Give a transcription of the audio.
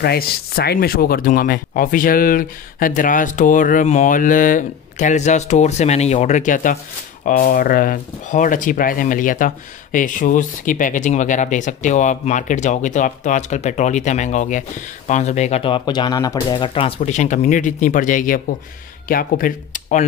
Price side में show कर दूंगा मैं। ऑफिशियल दराज स्टोर मॉल कैलजा स्टोर से मैंने ये ऑर्डर किया था और बहुत अच्छी प्राइस में मिल गया था। ये शूज़ की पैकेजिंग वगैरह आप देख सकते हो। आप मार्केट जाओगे तो आप तो आजकल पेट्रोल ही इतना महंगा हो गया है, 500 रुपये का, तो आपको जाना आना पड़ जाएगा, ट्रांसपोर्टेशन कम्युनिटी इतनी पड़ जाएगी आपको कि आपको फिर ऑनलाइन।